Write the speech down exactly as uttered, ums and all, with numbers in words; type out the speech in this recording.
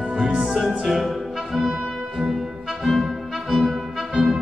Высоте.